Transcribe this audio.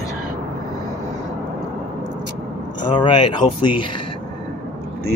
All right, hopefully.